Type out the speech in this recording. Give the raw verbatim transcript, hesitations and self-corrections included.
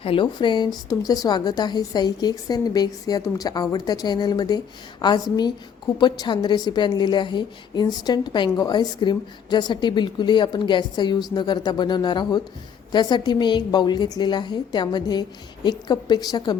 Hello friends, तुमचं स्वागत आहे साई cakes and bakes या तुमच्या आवडत्या चॅनलमध्ये. आज मी खूपच छान रेसिपी आणलेली आहे, instant mango ice cream, ज्यासाठी बिलकुलही आपण गॅसचा यूज न करता बनवणार आहोत. त्यासाठी मी एक बाऊल घेतलेला आहे, त्यामध्ये एक कपपेक्षा कमी.